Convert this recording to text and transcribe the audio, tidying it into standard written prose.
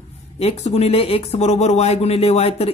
X गुणिले x बरोबर वाय गुणिले वाय, तर.